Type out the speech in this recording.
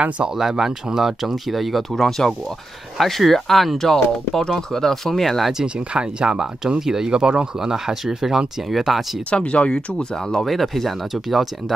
干扫来完成了整体的一个涂装效果。还是按照包装盒的封面来进行看一下吧。整体的一个包装盒呢，还是非常简约大气。相比较于柱子啊，老威的配件呢就比较简单。